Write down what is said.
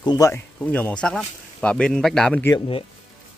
Cũng vậy, cũng nhiều màu sắc lắm. Và bên vách đá bên kia cũng thế.